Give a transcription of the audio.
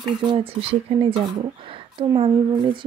পুজো আছে, সেখানে যাব। তো মামি বলেছিল।